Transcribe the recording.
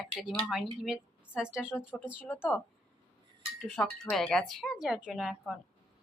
একটা ডিমও হয়নি। ডিমের সাইজটা আসলে ছোটো ছিল তো একটু শক্ত হয়ে গেছে, যার জন্য এখন।